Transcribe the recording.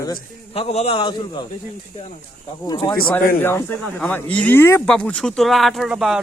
থাকো বাবা, গাউসুল খাও। আমার ইরে বাবু 17 18টা।